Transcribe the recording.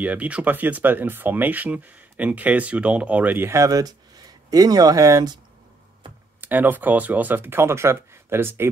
Beetrooper field spell information in case you don't already have it in your hand. And of course, we also have the counter trap that is a